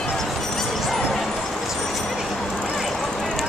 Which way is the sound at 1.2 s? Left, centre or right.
Centre.